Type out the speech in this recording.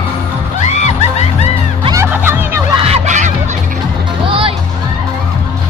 Ano ba tang inawa? Hoy!